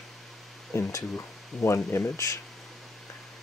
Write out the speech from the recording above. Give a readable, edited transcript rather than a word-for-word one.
into one image.